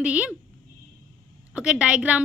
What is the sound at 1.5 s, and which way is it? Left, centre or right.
Speech, right.